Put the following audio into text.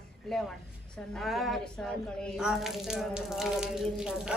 ले वण। सोना की मेरी सांकली,